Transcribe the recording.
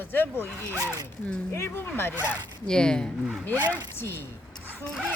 전부 이게 일본 말이라. 예. 멸치, 수기.